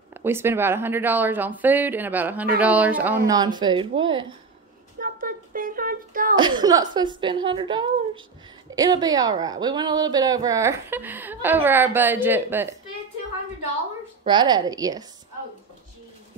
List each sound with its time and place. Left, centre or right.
0.1 s a woman's voice: centre
5.0 s a sound: right
6.3 s a woman's voice: centre
14.2 s a woman's voice: centre